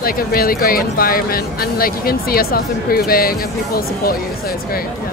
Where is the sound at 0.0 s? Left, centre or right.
Left.